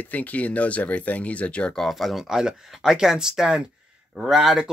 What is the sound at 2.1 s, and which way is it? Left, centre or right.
Speech, centre.